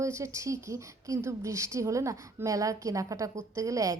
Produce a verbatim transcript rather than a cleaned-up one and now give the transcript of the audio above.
হয়েছে ঠিকই, কিন্তু বৃষ্টি হলে না মেলার কেনাকাটা করতে গেলে।